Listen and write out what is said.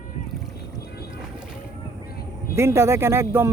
দিনটা দেখেন একদম।